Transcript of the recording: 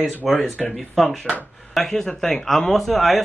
Where it's going to be functional. Now here's the thing, I